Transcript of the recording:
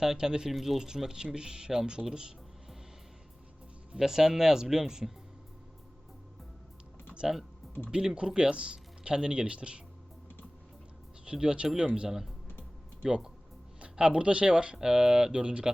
Tane kendi filmimizi oluşturmak için bir şey almış oluruz. Ve sen ne yaz biliyor musun? Sen bilim kurgu yaz. Kendini geliştir. Stüdyo açabiliyor muyuz hemen? Yok. Ha, burada şey var. Dördüncü kat.